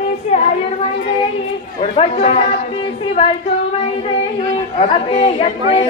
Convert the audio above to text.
आयुर्मयि देहि, वचोदाप्ति वर्चोमयि देहि, अग्ने यत्ते।